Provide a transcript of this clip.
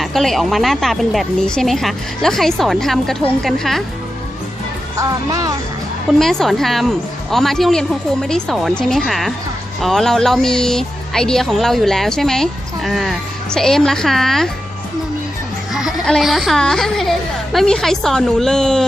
ก็เลยออกมาหน้าตาเป็นแบบนี้ใช่ไหมคะ แล้วใครสอนทำกระทงกันคะ แม่ค่ะ คุณแม่สอนทำอ๋อ มาที่โรงเรียนคุณครูไม่ได้สอนใช่ไหมคะ อ๋อ เรามีไอเดียของเราอยู่แล้วใช่ไหม ใช่ ชะเอมล่ะคะ ไม่มีค่ะ อะไรนะคะ ไม่ได้สอน ไม่มีใครสอนหนูเล